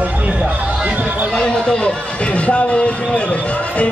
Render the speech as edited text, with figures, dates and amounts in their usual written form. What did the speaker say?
Y recordarles a todos que el sábado 19 en